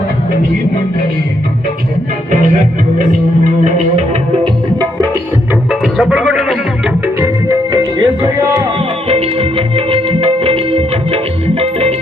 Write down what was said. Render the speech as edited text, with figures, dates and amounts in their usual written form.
నిన్ను నేను ఘనపరతును. చప్పట్లు కొట్టండి. యేసయ్యా.